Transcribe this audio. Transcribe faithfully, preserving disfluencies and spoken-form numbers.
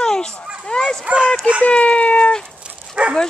Nice. Nice, Sparky Bear. Where's